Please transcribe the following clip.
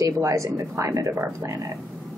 Stabilizing the climate of our planet.